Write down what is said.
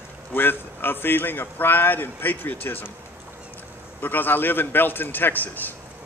With a feeling of pride and patriotism because I live in Belton, Texas.